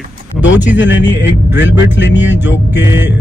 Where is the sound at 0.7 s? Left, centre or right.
Left.